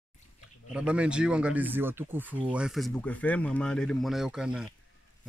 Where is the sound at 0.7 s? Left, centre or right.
Centre.